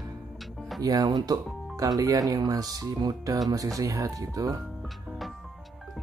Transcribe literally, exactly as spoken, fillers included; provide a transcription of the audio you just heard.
Ya untuk kalian yang masih muda, masih sehat gitu.